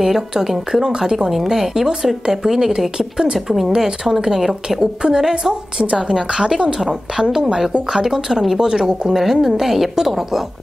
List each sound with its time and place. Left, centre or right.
0.0 s speech: centre
3.3 s speech: centre
3.7 s a woman's voice: centre